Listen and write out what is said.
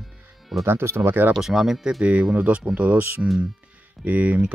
Por lo tanto, esto nos va a quedar aproximadamente de unos 2.2.